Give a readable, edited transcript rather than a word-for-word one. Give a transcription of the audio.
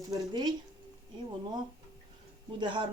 Твердий, і воно буде гарно.